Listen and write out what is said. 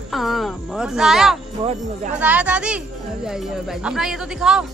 हाँ, बहुत मजा आया? बहुत मजा आया। मजा आया दादी? अपना ये तो दिखाओ।